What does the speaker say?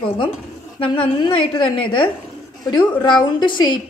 പോകും. നമ്മൾ നന്നായിട്ട് തന്നെ ഇത് ഒരു റൗണ്ട് ഷേപ്പ്.